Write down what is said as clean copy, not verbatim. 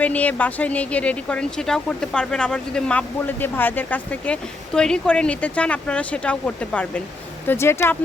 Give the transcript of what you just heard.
নিয়ে বাসায় নিয়ে গিয়ে রেডি করেন সেটাও করতে পারবেন। আবার যদি মাপ বলে দিয়ে ভাইদের কাছ থেকে তৈরি করে নিতে চান আপনারা সেটাও করতে পারবেন। তো যেটা।